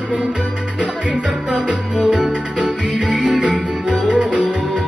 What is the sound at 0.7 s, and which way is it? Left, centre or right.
Music, right.